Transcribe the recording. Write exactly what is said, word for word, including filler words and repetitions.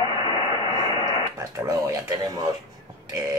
Hasta luego, ya tenemos. Eh,